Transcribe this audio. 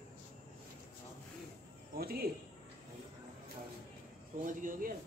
पहुंच गई, पहुंच गई होगी।